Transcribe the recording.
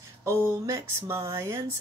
Olmecs, Mayans,